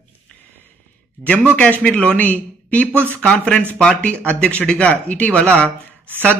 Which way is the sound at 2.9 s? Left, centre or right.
Right.